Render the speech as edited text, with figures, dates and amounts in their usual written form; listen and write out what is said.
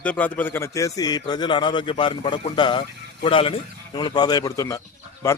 యుద్ధ ప్రాతిపదికన చేసి ప్రజలు అనారోగ్య బారిన పడకుండా చూడాలని మిమ్మల్ని ప్రాధాయపడుతున్నా.